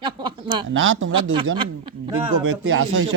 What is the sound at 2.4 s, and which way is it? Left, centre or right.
Speech, right.